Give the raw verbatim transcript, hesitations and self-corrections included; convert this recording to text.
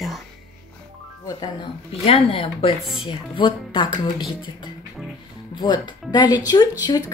Вот оно, пьяная Бетси. Вот так выглядит. Вот. Дали чуть-чуть.